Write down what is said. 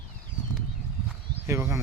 हे बघा.